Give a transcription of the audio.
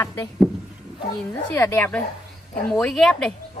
Đây, nhìn rất chi là đẹp đây. Cái mối ghép đây.